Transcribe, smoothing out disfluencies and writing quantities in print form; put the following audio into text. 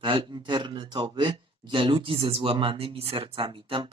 Internetowy dla ludzi ze złamanymi sercami. Tam.